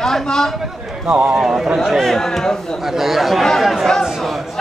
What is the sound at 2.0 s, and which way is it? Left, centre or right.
Speech, centre.